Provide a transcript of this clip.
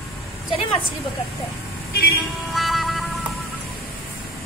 चलिए मछली पकड़ते हैं।